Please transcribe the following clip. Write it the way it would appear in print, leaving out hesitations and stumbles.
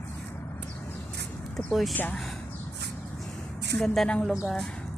Ito po siya. Ang ganda ng lugar.